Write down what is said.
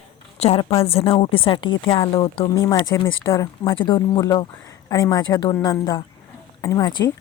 4-5 जणं उटीसाठी इथे आलो होतो. मी, माझे मिस्टर, माझे दोन मुलं आणि माझ्या दोन नंदा आणि माझी.